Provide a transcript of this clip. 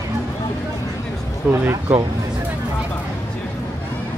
ซูนิโกะ